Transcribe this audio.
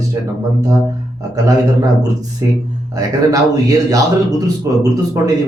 ಇಷ್ಟೇ, ನಮ್ಮಂಥ ಕಲಾವಿದರನ್ನ ಗುರುತಿಸಿ, ಯಾಕಂದ್ರೆ ನಾವು ಯಾವ್ದ್ರಲ್ಲಿ ಗುರುತಿಸ್ಕೊಂಡಿದೀವಿ.